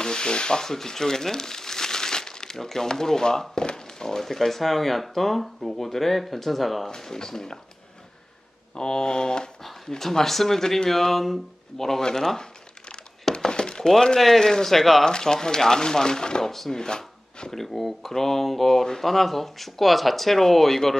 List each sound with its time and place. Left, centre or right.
0.0 s speech: centre
6.9 s speech: centre
8.7 s speech: centre
12.4 s crumpling: left
13.5 s speech: left; by 15.0 s centre
15.0 s speech: centre
16.5 s speech: centre
16.8 s a sound: centre
17.5 s speech: centre